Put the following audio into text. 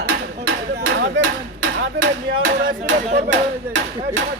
আমাদের মিয়া রাইস মিলের।